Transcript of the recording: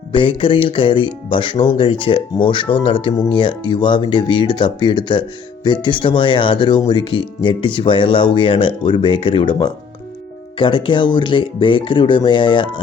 ബേക്കറിയിൽ കയറി ഭക്ഷണവും കഴിച്ച് മോഷണവും നടത്തി മുങ്ങിയ യുവാവിന്റെ വീട് തപ്പിയെടുത്ത് വ്യത്യസ്തമായ ആദരവുമൊരുക്കി ഞെട്ടിച്ച് വൈറലാവുകയാണ് ഒരു ബേക്കറി ഉടമ. കടക്കാവൂരിലെ ബേക്കറി ഉടമയായ